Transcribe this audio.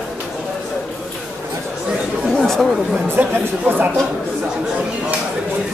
مازال باش توزع تو.